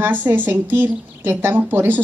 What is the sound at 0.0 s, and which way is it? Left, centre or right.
A woman's voice, right.